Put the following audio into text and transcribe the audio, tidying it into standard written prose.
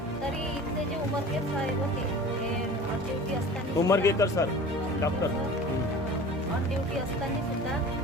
तरी इथले जे उमरगेकर साहेब होते, ते ऑन ड्युटी असताना Umargekar sir, doctor. On duty असताना सुद्धा.